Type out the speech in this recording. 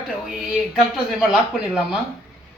கரெக்டாக தெரியுமா? லாக் பண்ணிடலாமா?